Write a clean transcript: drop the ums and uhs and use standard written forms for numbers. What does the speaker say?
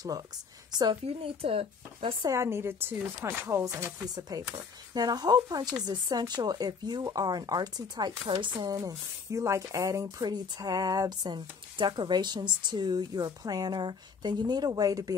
Looks. So if you need to, let's say I needed to punch holes in a piece of paper. Now, the hole punch is essential if you are an artsy type person and you like adding pretty tabs and decorations to your planner, then you need a way to be